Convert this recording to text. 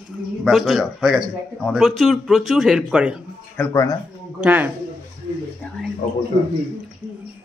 ব্যাস, হয়ে গেছে আমাদের। প্রচুর প্রচুর হেল্প করে। হেল্প করে না? হ্যাঁ। ও বলতে।